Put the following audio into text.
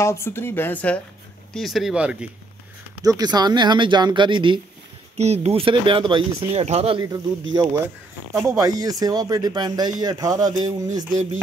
साफ सुथरी भैंस है, तीसरी बार की। जो किसान ने हमें जानकारी दी कि दूसरे ब्यांत भाई इसने 18 लीटर दूध दिया हुआ है। अब भाई ये सेवा पे डिपेंड है, ये 18 दे, 19 दे, 20।